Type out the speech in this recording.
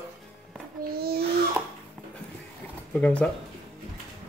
Oui. Pas comme ça.